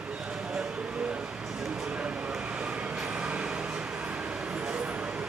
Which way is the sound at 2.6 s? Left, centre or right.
Centre.